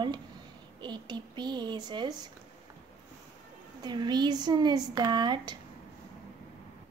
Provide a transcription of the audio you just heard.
ATPases. The reason is that